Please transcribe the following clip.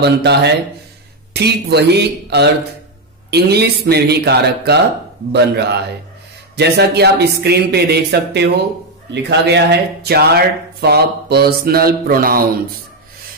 बनता है, ठीक वही अर्थ इंग्लिश में भी कारक का बन रहा है। जैसा कि आप स्क्रीन पे देख सकते हो, लिखा गया है chart for personal pronouns.